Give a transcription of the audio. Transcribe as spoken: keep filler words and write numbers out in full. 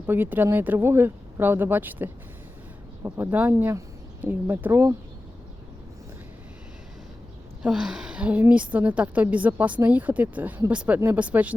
Повітряної тривоги, правда, бачите, попадання і в метро. Ох, в місто не так то безпечно їхати, т- безпе- небезпечно.